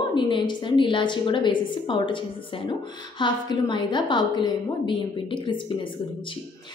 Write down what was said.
నేను ఏం చేశాను, ఇలాచీ కూడా వేసేసి పౌడర్ చేసేసాను. హాఫ్ కిలో మైదా, పావు కిలో ఏమో బియ్యం పిండి క్రిస్పీనెస్ గురించి.